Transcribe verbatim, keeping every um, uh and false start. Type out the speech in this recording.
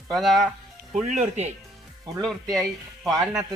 ഇപ്പൊ അതാ ഫുള്ള് വൃത്തിയായി. ഫുള്ള് വൃത്തിയായി. പാലിനകത്ത്.